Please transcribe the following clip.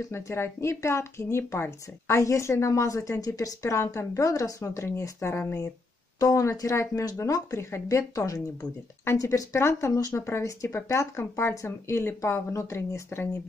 Натирать ни пятки, ни пальцы. А если намазать антиперспирантом бедра с внутренней стороны, то натирать между ног при ходьбе тоже не будет. Антиперспирантом нужно провести по пяткам, пальцам или по внутренней стороне.